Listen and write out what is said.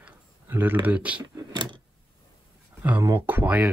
A little bit more quiet.